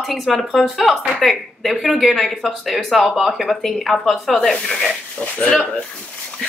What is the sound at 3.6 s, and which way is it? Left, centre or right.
Speech, centre.